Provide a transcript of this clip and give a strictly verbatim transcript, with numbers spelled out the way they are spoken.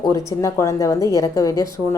ஒரு சின்ன குழந்தை வந்து இறக்க வேண்டிய சூழ்நிலை.